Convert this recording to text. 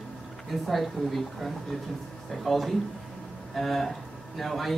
Insight to the Current Egyptian Psychology. Now I